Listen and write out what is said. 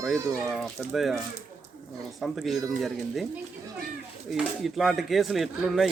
రైతు పెద్ద సంతకి ఇవ్వడం జరిగింది. ఇట్లాంటి కేసులు ఎట్లున్నాయి?